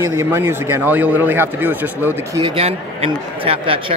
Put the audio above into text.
Of the menus again. All you'll literally have to do is just load the key again and tap that check.